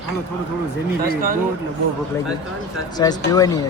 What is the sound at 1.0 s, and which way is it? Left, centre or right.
Speech, right.